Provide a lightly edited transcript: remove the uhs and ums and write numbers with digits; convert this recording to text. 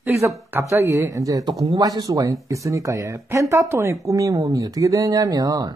여기서 갑자기 이제 또 궁금하실 수가 있으니까, 예. 펜타토닉 꾸밈음이 어떻게 되냐면,